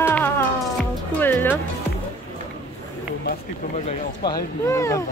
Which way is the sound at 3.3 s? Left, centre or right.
Left.